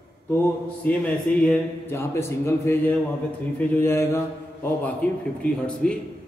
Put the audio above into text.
तो सेम ऐसे ही है, जहाँ पे सिंगल फेज है वहाँ पे थ्री फेज हो जाएगा और बाकी 50 हर्ट्ज भी।